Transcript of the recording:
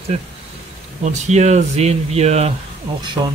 Und hier sehen wir auch schon